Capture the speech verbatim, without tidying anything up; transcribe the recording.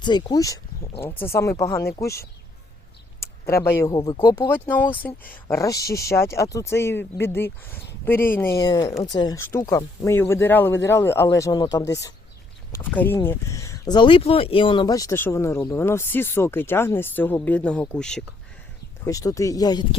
Цей кущ, це самий поганий кущ. Треба його викопувати на осінь, розчищати від цієї біди. Пирійна оце штука. Ми її видирали, видирали, але ж воно там десь в корінні залипло, і воно, бачите, що воно робить? Воно всі соки тягне з цього бідного кущика. Хоч тут і ягідки.